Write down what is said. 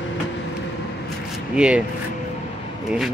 Yeah.